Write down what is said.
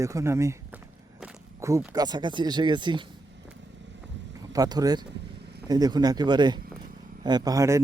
দেখুন আমি খুব কাছাকাছি এসে গেছি পাথরের। এই দেখুন একেবারে পাহাড়ের।